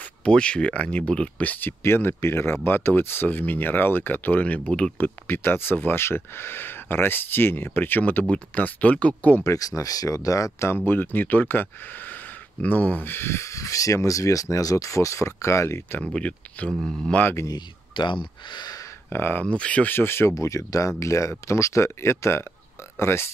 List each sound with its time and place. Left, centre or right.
0.2 s speech: centre
1.5 s speech: left; by 4.9 s centre
4.9 s speech: left
9.4 s speech: left
10.9 s speech: left
16.1 s speech: centre
16.8 s speech: centre
17.1 s speech: left
18.5 s a sound: left
19.0 s speech: left
19.4 s speech: centre
19.9 s speech: left
20.3 s speech: left